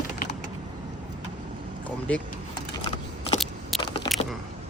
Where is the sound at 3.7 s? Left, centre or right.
Centre.